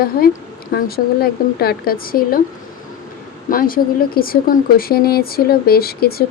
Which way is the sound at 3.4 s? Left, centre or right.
Left.